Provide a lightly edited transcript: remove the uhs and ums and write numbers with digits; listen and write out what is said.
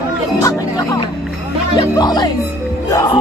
You're falling! No!